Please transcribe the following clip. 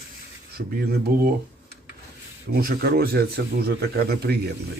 Щоб її не було. Тому що корозія — це дуже така неприємна.